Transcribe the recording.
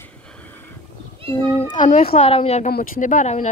ანუ ეხლა არავინ არ გამოჩნდება, არავინ.